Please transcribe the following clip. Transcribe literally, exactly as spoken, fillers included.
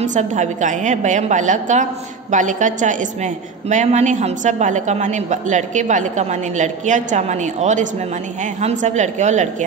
सब धाविकाएं हैं। वयम बालका बालिका चा इसमें, वयम माने हम सब, बालिका माने लड़के, बालिका माने लड़कियां, चा माने और, इसमें माने हैं, हम सब लड़के और लड़कियां।